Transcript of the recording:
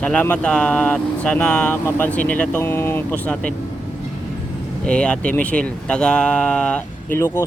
Salamat at sana mapansin nila tong post natin. Eh, Ate Michelle, taga Ilocos.